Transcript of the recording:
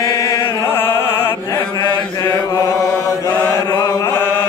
Раб неми живот даровав.